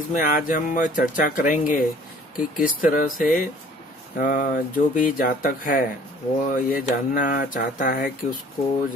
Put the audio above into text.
इसमें आज हम चर्चा करेंगे कि किस तरह से जो भी जातक है वो ये जानना चाहता है कि उसको।